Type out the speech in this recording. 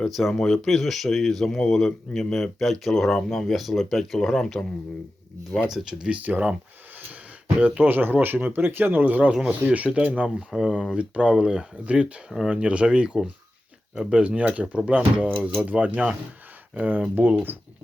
Це моє прізвище, і замовили ми 5 кг. Нам вислали 5 кг, там 20 чи 200 грам. Теж гроші ми перекинули. Зразу на слідуючий день нам відправили дріт, нержавійку без ніяких проблем. За 2 дня було.